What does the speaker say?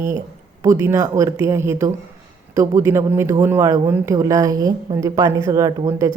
पुदिना वरती आहे तो पुदिना पण मी धुवून वाळवून ठेवला आहे, म्हणजे पाणी सगळं आटवून त्याच्या.